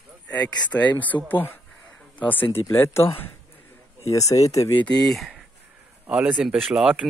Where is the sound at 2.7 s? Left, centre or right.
Left.